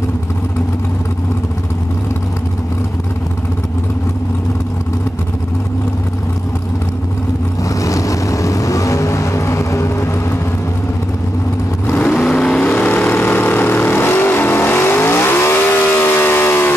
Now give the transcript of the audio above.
(no speech)